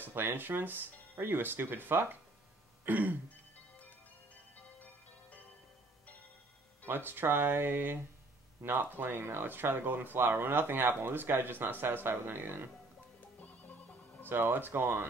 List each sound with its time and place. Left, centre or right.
0.0 s speech: right
2.8 s throat clearing: right
6.9 s speech: right
14.2 s speech: right